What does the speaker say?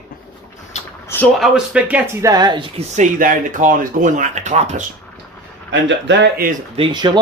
So our spaghetti there, as you can see there in the corner, is going like the clappers. And there is the shallot.